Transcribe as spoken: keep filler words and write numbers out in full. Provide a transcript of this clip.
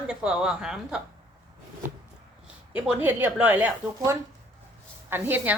จะฟอว่าหามเถอะ เจ๊บนเฮ็ดเรียบร้อยแล้ว ทุกคน อันเฮ็ดหยัง